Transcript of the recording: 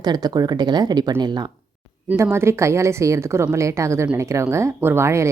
அடுத்த கொழுக்கட்டைகளை ரெடி பண்ணிடலாம். இந்த மாதிரி கையாலே செய்கிறதுக்கு ரொம்ப லேட் ஆகுதுன்னு நினைக்கிறவங்க ஒரு வாழை இலையை.